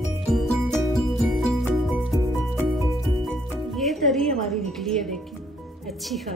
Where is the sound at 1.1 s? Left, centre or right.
Centre.